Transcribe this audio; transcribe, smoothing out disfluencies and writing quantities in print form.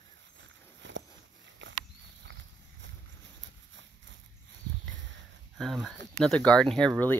Another garden here, really